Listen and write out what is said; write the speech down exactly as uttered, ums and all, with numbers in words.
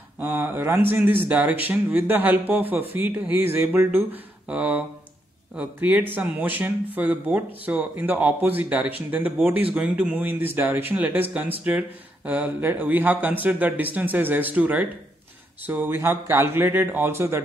uh, runs in this direction. With the help of uh, feet, he is able to uh, uh, create some motion for the boat. So in the opposite direction, then the boat is going to move in this direction. Let us consider, uh, let, we have considered that distance as S two, right? So we have calculated also that.